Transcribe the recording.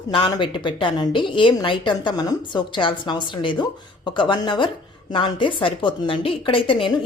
నానబెట్టి పెట్టానండి. ఏం నైట్ అంతా మనం సోక్ చేయాల్సిన అవసరం లేదు, ఒక 1 అవర్ నానితే సరిపోతుందండి. ఇక్కడైతే నేను